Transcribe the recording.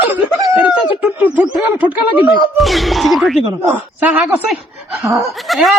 এটা তো ঠোঁটকা ঠোঁটকা লাগিলে সিগারেট কি করো? চা হা করছে। এ।